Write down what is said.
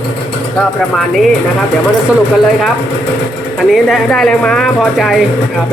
ก็ประมาณนี้นะครับ เดี๋ยวมาสรุปกันเลยครับ อันนี้ได้แรงม้าพอใจ